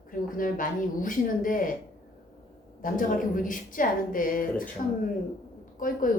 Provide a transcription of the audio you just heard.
그리고 그날 많이 우시는데 남자가 그렇게 울기 쉽지 않은데 그렇죠. 참 꺼이꺼이.